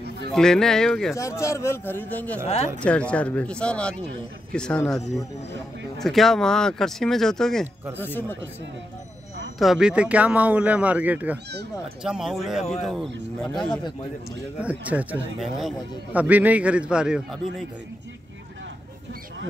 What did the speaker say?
लेने आए हो क्या? चार चार बेल खरीदेंगे। चार चार बेल। किसान आदमी है। किसान आदमी। तो क्या वहाँ कृषि में जोतोगे? कृषि में, कृषि में। तो अभी तो क्या माहौल है मार्केट का? अच्छा माहौल है, अभी तो महंगाई है। अच्छा, महंगाई। अभी नहीं खरीद पा रहे हो? अभी नहीं खरीद।